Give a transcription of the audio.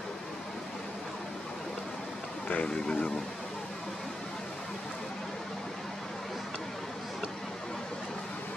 Barely visible.